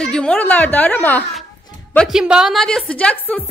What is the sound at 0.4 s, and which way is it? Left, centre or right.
A woman's voice, left.